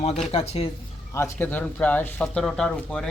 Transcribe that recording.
আমাদের কাছে আজকে ধরুন প্রায় 17টার উপরে।